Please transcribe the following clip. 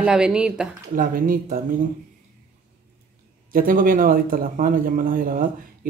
La avenita. La avenita, miren. Ya tengo bien lavaditas las manos, ya me las he lavado. Y